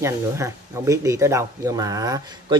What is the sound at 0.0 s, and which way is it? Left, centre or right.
Speech, centre.